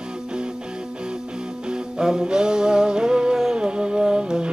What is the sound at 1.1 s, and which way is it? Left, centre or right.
Music, centre.